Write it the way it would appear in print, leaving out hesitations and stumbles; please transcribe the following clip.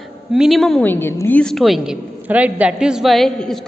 Minimum होंगे, least होंगे, right. That is why.